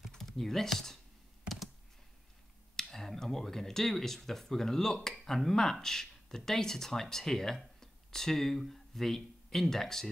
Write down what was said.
New list. And what we're going to do is we're going to look and match the data types here to the indexes.